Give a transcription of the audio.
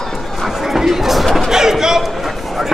There you go.